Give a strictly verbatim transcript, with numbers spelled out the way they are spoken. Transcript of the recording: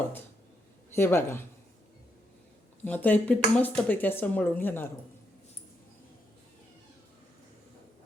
हे बघा, आता हे पीठ मस्तपैकी असं मळून घेणार आहोत.